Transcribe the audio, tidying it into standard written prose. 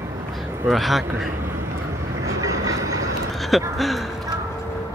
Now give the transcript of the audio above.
We're a hacker.